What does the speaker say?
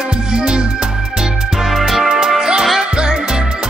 You. Come here, baby.